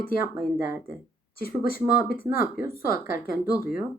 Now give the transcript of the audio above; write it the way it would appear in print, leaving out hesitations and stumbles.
Yapmayın derdi. Çeşmebaşı muhabbeti ne yapıyor? Su akarken doluyor.